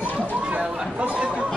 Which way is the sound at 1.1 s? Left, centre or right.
Right.